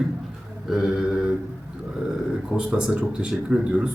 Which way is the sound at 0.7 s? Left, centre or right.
Centre.